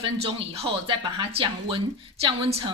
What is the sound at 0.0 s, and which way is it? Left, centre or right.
Speech, centre.